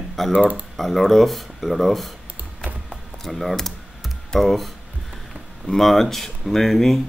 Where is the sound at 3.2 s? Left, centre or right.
Centre.